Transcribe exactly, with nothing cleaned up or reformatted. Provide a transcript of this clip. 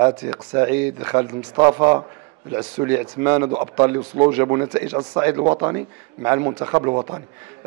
عتيق سعيد، خالد مصطفى، العسولي عثمان، هادو ابطال اللي وصلوا جابوا نتائج على الصعيد الوطني مع المنتخب الوطني.